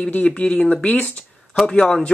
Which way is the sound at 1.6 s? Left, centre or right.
Left.